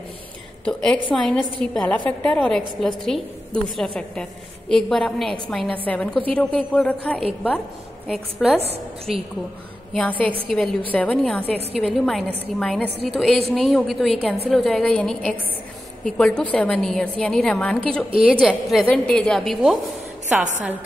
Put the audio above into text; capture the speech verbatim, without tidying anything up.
तो x minus three पहला factor और x plus three दूसरा फैक्टर। एक बार आपने x minus seven को जीरो के इक्वल रखा, एक बार x plus three को। यहाँ से x की वैल्यू सेवन, यहाँ से x की value minus three. Minus three तो एज नहीं होगी तो ये कैंसिल हो जाएगा, यानी x equal to seven years, यानी रहमान की जो एज है, प्रेजेंट एज है अभी वो सात साल।